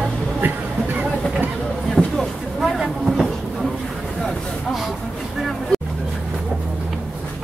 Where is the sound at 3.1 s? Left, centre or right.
Centre.